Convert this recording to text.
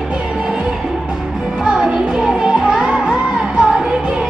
โอนิกิริ โอนิกิ